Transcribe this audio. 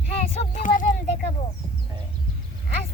হ্যাঁ, সবজি বাগান দেখাবো। হ্যাঁ। আজ।